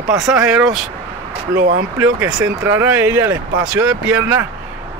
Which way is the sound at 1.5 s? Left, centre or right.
Right.